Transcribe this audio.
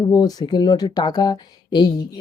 Second লটের টাকা এই।